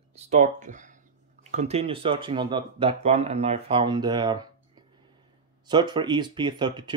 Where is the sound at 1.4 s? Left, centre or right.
Right.